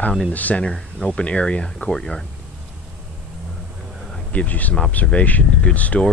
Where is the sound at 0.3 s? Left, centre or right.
Left; by 2.2 s centre.